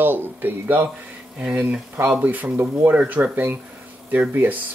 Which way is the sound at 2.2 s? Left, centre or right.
Right.